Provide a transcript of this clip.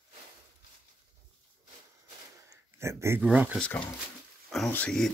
That big rock is gone. I don't see it.